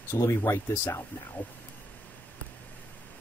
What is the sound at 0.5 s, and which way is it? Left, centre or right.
Speech, left.